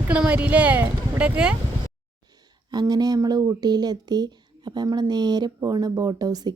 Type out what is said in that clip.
മാതിരില്ലേ ഇവിടെയൊക്കെ. അങ്ങനെ നമ്മൾ ഊട്ടിയിലെത്തി. അപ്പോൾ നമ്മൾ നേരെ പോണ ബോട്ട് ഹൗസിൽ.